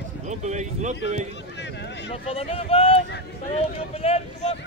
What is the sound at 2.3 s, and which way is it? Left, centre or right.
Speech, left.